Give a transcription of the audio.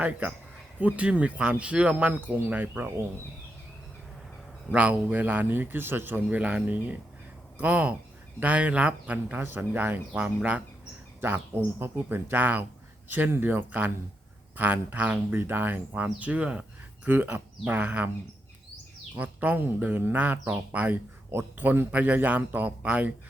ให้กับผู้ที่มีความเชื่อมั่นคงในพระองค์ เราเวลานี้คริสตชนเวลานี้ ก็ได้รับพันธสัญญาแห่งความรักจากองค์พระผู้เป็นเจ้า เช่นเดียวกันผ่านทางบิดาแห่งความเชื่อคืออับราฮัม ก็ต้องเดินหน้าต่อไป อดทนพยายามต่อไป